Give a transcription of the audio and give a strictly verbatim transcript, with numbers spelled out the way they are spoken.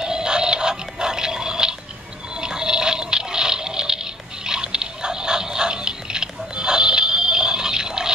(no speech)